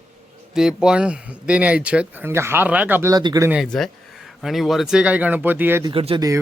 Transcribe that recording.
ते पण ते न्यायचे आहेत, कारण की हा रॅक आपल्याला तिकडे न्यायचा आहे. आणि वरचे काही गणपती आहे तिकडचे देव.